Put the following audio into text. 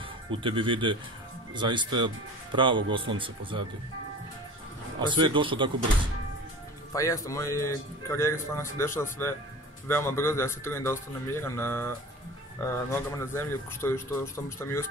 U tebi vide zaista pravog oslonca pozadi. A sve je došlo tako brzo. Pa jeste, u mojoj karijeri stvarno se dešava sve veoma brzo, ja se trudim da ostanem miran, nogama na zemlji, što mi.